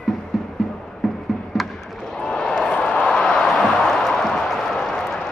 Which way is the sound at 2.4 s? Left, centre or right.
Centre.